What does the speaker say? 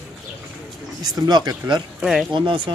İstimlak ettiler. Evet. Ondan sonra.